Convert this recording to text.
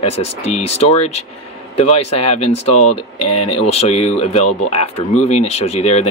SSD storage device I have installed, and it will show you available after moving. It shows you there.